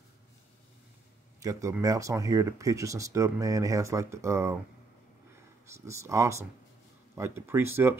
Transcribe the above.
Got the maps on here, the pictures and stuff, man. It has like the, it's awesome. Like the precepts.